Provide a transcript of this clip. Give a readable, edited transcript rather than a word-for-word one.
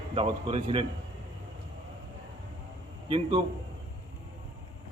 দাওয়াত করেছিলেন, কিন্তু।